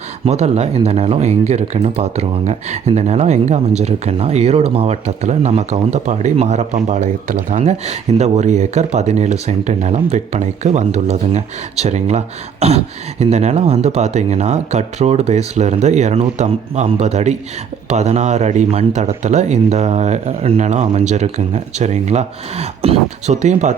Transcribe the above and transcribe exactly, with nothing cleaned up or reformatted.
முதல்ல இந்த நிலம் எங்கே இருக்குன்னு பார்த்துருவாங்க. இந்த நிலம் எங்கே அமைஞ்சிருக்குன்னா, ஈரோடு மாவட்டத்தில் நம்ம கவுந்தப்பாடி மாரப்பம்பாளையத்தில் தாங்க இந்த ஒரு ஏக்கர் பதினேழு சென்ட் நிலம் விற்பனைக்கு வந்துள்ளதுங்க. சரிங்களா? இந்த நிலம் வந்து பார்த்தீங்கன்னா கட் ரோடு பேஸ்லேருந்து இரநூத்தம் ஐம்பது அடி பதினாறு அடி மண் தடத்தில் இந்த நிலம் அமைஞ்சிருக்குங்க. சரிங்களா? சுற்றியும் பார்த்து.